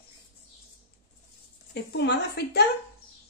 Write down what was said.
Espuma de afeitar.